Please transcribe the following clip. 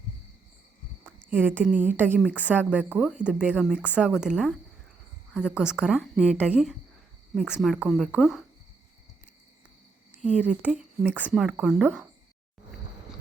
ಈ ರೀತಿ ನೀಟಾಗಿ ಮಿಕ್ಸ್ ಆಗಬೇಕು. ಇದು ಬೇಗ ಮಿಕ್ಸ್ ಆಗೋದಿಲ್ಲ, ಅದಕ್ಕೋಸ್ಕರ ನೀಟಾಗಿ ಮಿಕ್ಸ್ ಮಾಡ್ಕೊಬೇಕು. ಈ ರೀತಿ ಮಿಕ್ಸ್ ಮಾಡಿಕೊಂಡು.